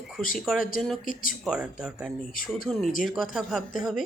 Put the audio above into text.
খুশি করার জন্য কিচ্ছু করার দরকার নেই, শুধু নিজের কথা ভাবতে হবে।